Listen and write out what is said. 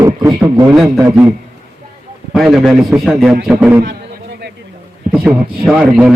उत्कृष्ट गोलंदाजी पाहायला मिळाली सुशांत यांच्याकडून. अतिशय हुशार गोल.